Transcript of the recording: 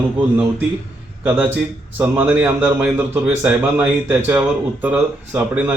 अनुकूल नव्हती. कदाचित सन्माननीय आमदार महेंद्र थोरवे साहेबांनाही त्याच्यावर उत्तरं सापडेना.